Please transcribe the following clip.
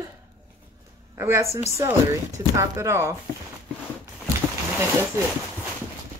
I've got some celery to top it off. I think that's it.